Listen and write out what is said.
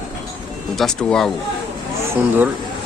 Just wow, সুন্দর।